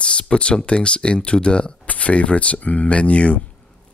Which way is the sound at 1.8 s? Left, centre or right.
Left.